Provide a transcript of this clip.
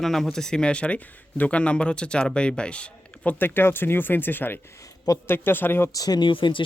নাম হচ্ছে সিমায়া শাড়ি, দোকান নাম্বার হচ্ছে 4/22। প্রত্যেকটা হচ্ছে নিউ ফেন্সি শাড়ি, প্রত্যেকটা শাড়ি হচ্ছে নিউ ফেন্সি।